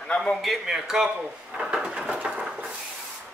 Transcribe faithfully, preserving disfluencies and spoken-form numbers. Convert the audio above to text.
And I'm gonna get me a couple.